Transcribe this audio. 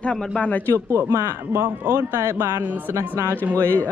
ថាមិនបានជួបពួកម៉ាក់បងប្អូនតែបានស្និទ្ធស្នាលជាមួយ។